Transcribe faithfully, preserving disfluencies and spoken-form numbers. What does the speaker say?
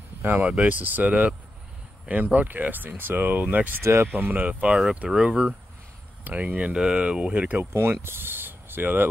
Now my base is set up and broadcasting. So next step, I'm gonna fire up the rover and uh, we'll hit a couple points, see how that